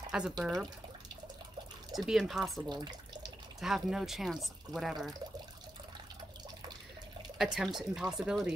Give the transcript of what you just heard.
As a verb, to be impossible, to have no chance whatever. Attempt impossibility.